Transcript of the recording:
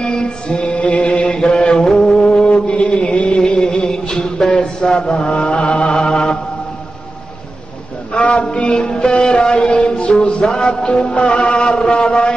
Aici creu chi nci bessat. A dì intera in su satu marrat.